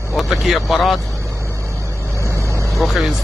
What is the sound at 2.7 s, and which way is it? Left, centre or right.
Speech, centre.